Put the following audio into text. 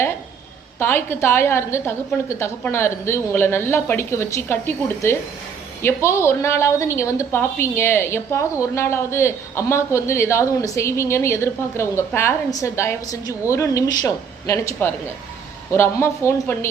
தாய்க்கு தாயாக இருந்து தகப்பனுக்கு தகப்பனாக இருந்து உங்களை நல்லா படிக்க வச்சு கட்டி கொடுத்து எப்போ ஒரு நாளாவது நீங்கள் வந்து பார்ப்பீங்க, எப்பாவது ஒரு நாளாவது அம்மாவுக்கு வந்து ஏதாவது ஒன்று செய்வீங்கன்னு எதிர்பார்க்குற உங்கள் பேரண்ட்ஸை தயவு செஞ்சு ஒரு நிமிஷம் நினச்சி பாருங்கள். ஒரு அம்மா ஃபோன் பண்ணி.